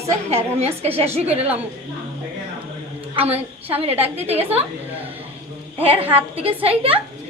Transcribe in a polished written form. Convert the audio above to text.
হ্যাঁ, আমি আজকে শেষই করে এলাম। আমার স্বামীরে ডাক দিতে গেছিলাম, হ্যাঁ হাত থেকে সাইডা।